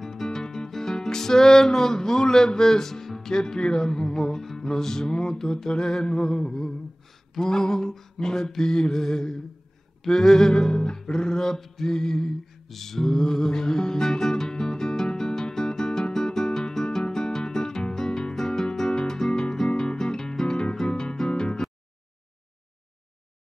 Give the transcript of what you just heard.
Ξένο δούλευες και πήρα μόνος μου το τρένο που με πήρε πέρα απ' τη ζωή.